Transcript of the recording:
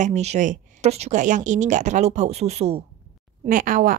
Mixue. Terus juga yang ini nggak terlalu bau susu. Nek awak.